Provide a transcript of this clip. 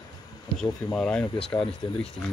Kommt so viel mal rein, ob jetzt gar nicht den richtigen.